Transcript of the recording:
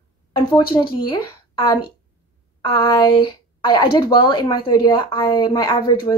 Unfortunately, I did well in my third year. My average was